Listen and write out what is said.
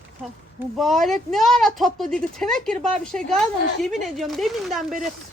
Ha, mübarek ne ara topladı. Tevekkül bana bir şey kalmamış yemin ediyorum deminden beri.